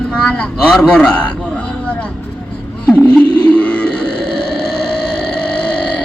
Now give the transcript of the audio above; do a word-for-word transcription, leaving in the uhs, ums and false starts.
মালা। ঘর ভরা। ঘর ভরা।